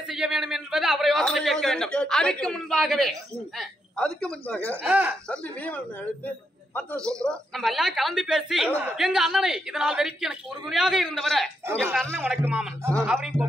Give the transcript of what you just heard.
செய்ய வேண்டும் என்பது அவரை யோசனை கேட்க வேண்டும். அதுக்கு முன்பாக தம்பி வீமன் அழைத்து மற்ற சொல்றோம். நம்ம எல்லாம் கலந்து பேசி எங்க அண்ணனை இதனால் வரைக்கும் எனக்கு உறுதுணையாக இருந்தவரை எங்க அண்ணன் உனக்கு மாமன் அவரையும்.